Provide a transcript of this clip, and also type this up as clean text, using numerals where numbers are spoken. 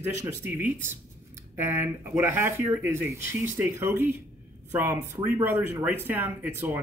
Edition of Steve Eats. And what I have here is a cheesesteak hoagie from Three Brothers in Wrightstown. It's on